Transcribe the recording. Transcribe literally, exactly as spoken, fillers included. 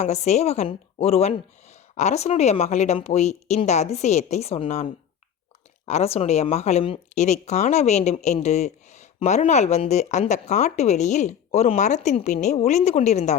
சேவகன் ஒருவன் அரசனுடைய மகளிடம் போய் இந்த அதிசயத்தை சொன்னான். அரசனுடைய மகளும் இதை காண வேண்டும் என்று மறுநாள் வந்து அந்த காட்டு வெளியில் ஒரு மரத்தின் பின்னே ஒளிந்து கொண்டிருந்தாள்.